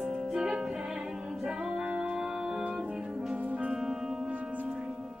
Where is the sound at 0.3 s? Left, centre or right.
Centre.